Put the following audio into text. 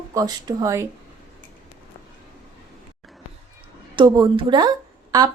কষ্ট হয়। তো বন্ধুরা,